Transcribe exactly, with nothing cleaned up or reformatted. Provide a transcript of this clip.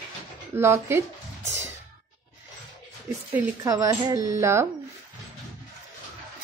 Locket, इस पे लिखा हुआ है लव।